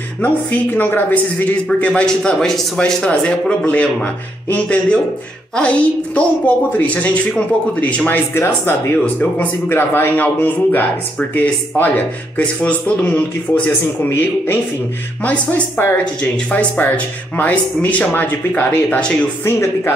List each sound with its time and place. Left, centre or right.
0.2 s a man's voice: left
8.4 s speech: left
9.0 s a man's voice: left
14.0 s speech: left
15.2 s a man's voice: centre
18.9 s speech: centre
19.4 s speech: left